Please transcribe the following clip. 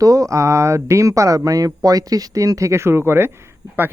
ডিম পাড়া মানে 35 দিন থেকে শুরু করে পাখি।